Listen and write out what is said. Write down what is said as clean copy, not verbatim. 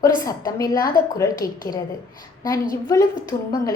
ஒரு சத்தமில்லாத குரல் கேட்கிறது. நான் இவ்வளவு துன்பங்களை.